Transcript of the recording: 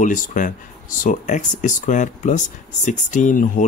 Whole square. So x square plus 16 whole